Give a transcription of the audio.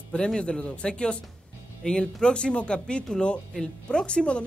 Premios, de los obsequios. En el próximo capítulo, el próximo domingo.